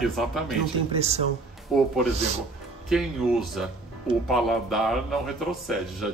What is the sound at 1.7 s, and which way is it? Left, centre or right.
Speech, centre.